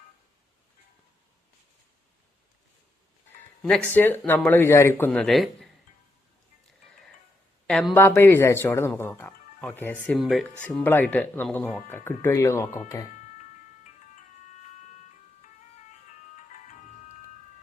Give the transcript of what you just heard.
Next നമ്മൾ വിചാരിക്കുന്നത് Mbappe വിചാരിച്ചോടെ നമുക്ക് നോക്കാം. ഓക്കെ, സിമ്പിളായിട്ട് നമുക്ക് നോക്കാം, കിട്ടുമല്ലോ നോക്കാം. ഓക്കെ.